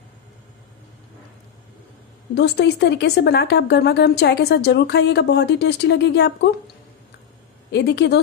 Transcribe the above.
दोस्तों इस तरीके से बनाकर आप गर्मा गर्म चाय के साथ जरूर खाइएगा, बहुत ही टेस्टी लगेगी आपको। ये देखिए दोस्तों।